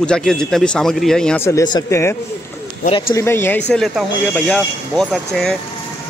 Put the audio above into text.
पूजा के जितने भी सामग्री है यहाँ से ले सकते हैं। और एक्चुअली मैं यहीं से लेता हूँ, ये भैया बहुत अच्छे हैं।